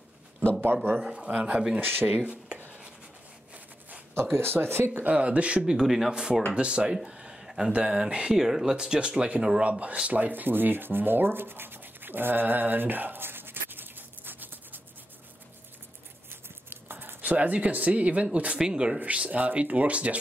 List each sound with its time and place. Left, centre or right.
1.0 s speech: right
1.8 s speech: right
4.1 s speech: right
5.0 s speech: right
9.6 s speech: right
10.0 s rub: right
16.3 s a sound: right
17.2 s speech: right
18.9 s speech: right